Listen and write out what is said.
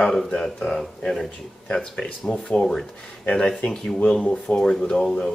Out of that energy, that space. Move forward. And I think you will move forward with all